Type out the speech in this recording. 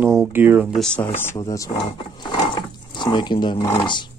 No gear on this side, so that's why it's making that noise.